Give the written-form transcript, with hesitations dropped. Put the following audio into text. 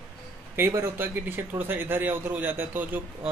कई बार होता है कि टी शर्ट थोड़ा सा इधर या उधर हो जाता है तो जो